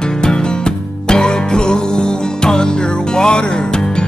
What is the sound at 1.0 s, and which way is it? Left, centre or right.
Music, centre.